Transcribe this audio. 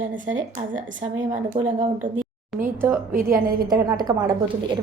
సరే ఆ సమయం అనుకూలంగా ఉంటుంది. మీతో విధి అనేది వింతగా నాటకం ఆడబోతుంది.